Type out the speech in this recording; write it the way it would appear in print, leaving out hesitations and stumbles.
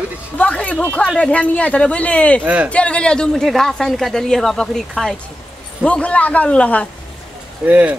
बकरी भूखल रहे भेमियात रहे बुझली, चल गेलियै 2 मुट्ठी घास आनि कऽ देलियै, बा बकरी खाइ छै, भूख लागल रहै। ए।